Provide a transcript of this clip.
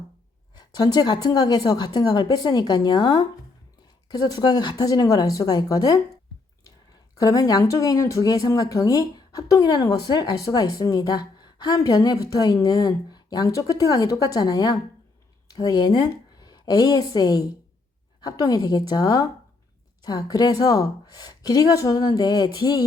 전체 같은 각에서 같은 각을 뺐으니까요. 그래서 두 각이 같아지는 걸 알 수가 있거든. 그러면 양쪽에 있는 두 개의 삼각형이 합동이라는 것을 알 수가 있습니다. 한 변에 붙어 있는 양쪽 끝에 각이 똑같잖아요. 그래서 얘는 ASA 합동이 되겠죠. 자, 그래서 길이가 주어졌는데